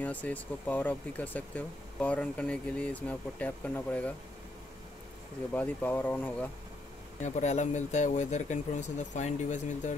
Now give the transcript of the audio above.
यहाँ से इसको पावर ऑफ भी कर सकते हो। पावर ऑन करने के लिए इसमें आपको टैप करना पड़ेगा, इसके बाद ही पावर ऑन होगा। यहाँ पर अलार्म मिलता है, वेदर का information, fine device मिलता है।